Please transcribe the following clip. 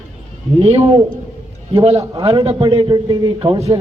నీవు ఇవాళ ఆరాటపడేటువంటి కౌన్సిలర్.